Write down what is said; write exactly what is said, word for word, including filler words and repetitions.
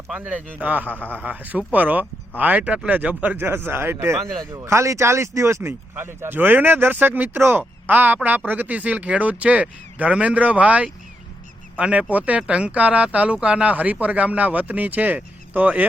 પાંદડા જોઈ લો. હા હા હા હા સુપર હો. હાઈટ એટલે જબરજસ્ત હાઈટ. પાંદડા જોવો. ખાલી ચાલીસ દિવસની. ખાલી ચાલીસ. જોયું ને દર્શક મિત્રો, આ આપણા પ્રગતિશીલ ખેડૂત છે ધર્મેન્દ્રભાઈ અને પોતે ટંકારા તાલુકાના હરિપર ગામના વતની છે. તો એ.